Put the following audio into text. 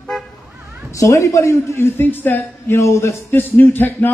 So anybody who thinks that, you know, this new technology.